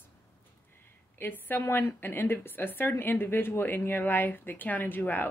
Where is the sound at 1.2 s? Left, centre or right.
Left.